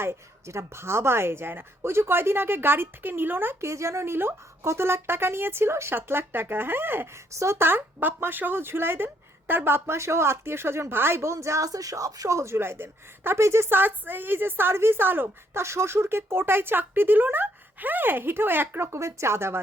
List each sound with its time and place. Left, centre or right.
0.0 s speech: right
3.6 s speech: right
7.3 s speech: right
15.6 s speech: right